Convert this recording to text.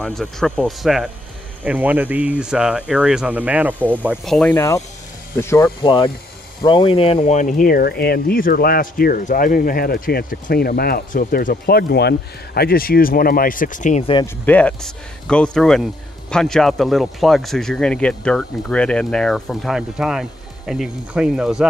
A triple set in one of these areas on the manifold by pulling out the short plug, throwing in one here, and these are last year's. I haven't even had a chance to clean them out. So if there's a plugged one, I just use one of my 16th inch bits, go through and punch out the little plugs, because you're going to get dirt and grit in there from time to time, and you can clean those up.